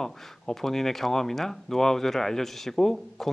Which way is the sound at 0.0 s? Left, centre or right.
Centre.